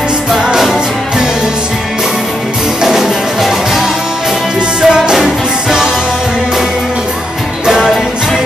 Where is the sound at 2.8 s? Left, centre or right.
Centre.